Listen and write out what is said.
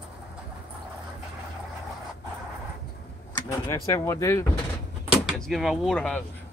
Now the next thing I'm going to do is get my water hose.